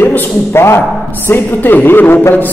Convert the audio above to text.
Culpar sempre o terreiro ou o pai de